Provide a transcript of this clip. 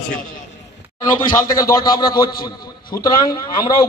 90 সাল থেকে দলটা আমরা করছি, সুতরাং আমরাও।